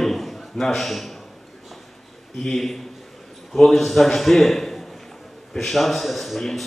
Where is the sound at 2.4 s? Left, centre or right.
Centre.